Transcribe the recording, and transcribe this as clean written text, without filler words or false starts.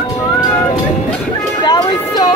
That was so